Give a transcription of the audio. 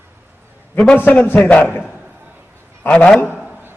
விமர்சனம் செய்தார்கள். ஆனால்